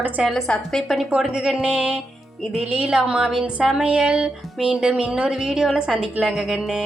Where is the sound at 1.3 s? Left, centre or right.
Centre.